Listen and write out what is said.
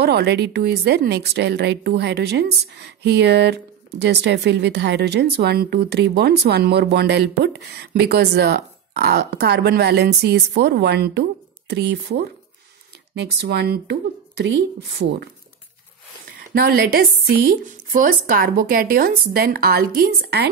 Already 2 is there. Next I'll write 2 hydrogens. Here just I fill with hydrogens. 1, 2, 3 bonds. One more bond I'll put because carbon valency is 4. 1, 2, 3, 4. Next 1, 2, 3, 4. Now let us see first carbocations, then alkenes and